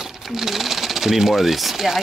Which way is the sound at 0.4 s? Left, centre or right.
Centre.